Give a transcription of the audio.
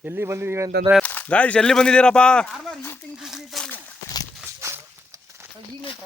ಎಲ್ಲಿ ಬಂದಿದ್ದೀವಿ ಅಂತಂದ್ರೆ ಗಾಯ್ಸ್, ಎಲ್ಲಿ ಬಂದಿದ್ದೀರಪ್ಪ?